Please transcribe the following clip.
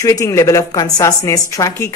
Fluctuating level of consciousness,